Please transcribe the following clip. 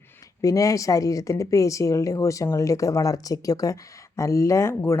പിന്നെ ശരീരത്തിൻ്റെ പേശികളുടെയും കോശങ്ങളുടെയൊക്കെ വളർച്ചയ്ക്കൊക്കെ നല്ല ഗുണം.